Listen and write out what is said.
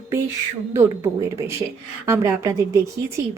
বেশ সুন্দর বউয়ের বেশে। আমরা আপনাদের দেখিয়েছি।